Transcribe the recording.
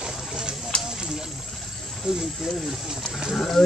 គឺភ្លើង។